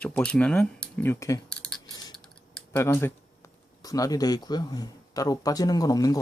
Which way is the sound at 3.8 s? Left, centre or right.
Centre.